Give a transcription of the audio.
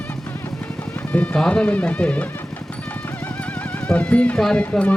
దీనికి కారణం ఏంటంటే ప్రతి కార్యక్రమాన్ని.